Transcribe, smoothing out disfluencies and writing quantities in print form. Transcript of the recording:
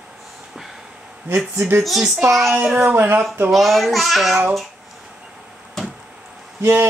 Itsy bitsy spider went up the water spout. Yay!